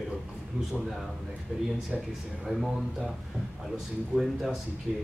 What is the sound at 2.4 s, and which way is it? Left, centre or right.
Speech, centre.